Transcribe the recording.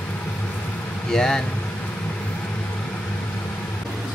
Yan.